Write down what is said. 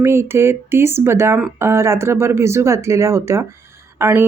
मी इथे 30 बदाम रात्रभर भिजू घातलेल्या होत्या आणि.